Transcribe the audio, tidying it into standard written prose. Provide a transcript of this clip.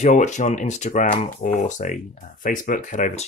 If you're watching on Instagram or say Facebook, head over to